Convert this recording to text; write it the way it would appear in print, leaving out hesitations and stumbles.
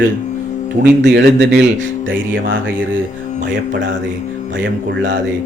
துணிந்து எழுந்து நில், தைரியமாக இரு, பயப்படாதே, பயம் கொள்ளாதே.